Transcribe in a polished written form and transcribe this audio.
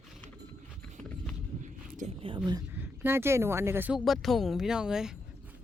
เจ๊แล้วเบิ่งหน้าเจ๊หนูอันนี้ก็สุกเบิดทงพี่น้องเอ้ย